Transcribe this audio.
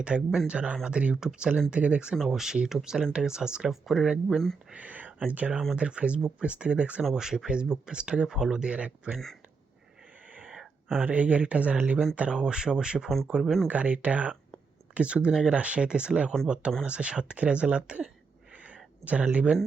থাকবেন। যারা আমাদের ইউটিউব চ্যানেল থেকে দেখছেন, অবশ্যই ইউটিউব চ্যানেলটাকে সাবস্ক্রাইব করে রাখবেন। আর যারা আমাদের ফেসবুক পেজ থেকে দেখছেন, অবশ্যই ফেসবুক পেজটাকে ফলো দিয়ে রাখবেন। আর এই গাড়িটা যারা নেবেন তারা অবশ্যই অবশ্যই ফোন করবেন। গাড়িটা কিছুদিন আগে রাজশাহীতে ছিল, এখন বর্তমান আছে সাতক্ষীরা জেলাতে। যারা নেবেন।